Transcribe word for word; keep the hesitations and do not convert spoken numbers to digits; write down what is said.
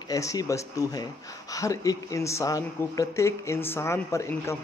ऐसी वस्तु है, हर एक इंसान को, प्रत्येक इंसान पर इनका।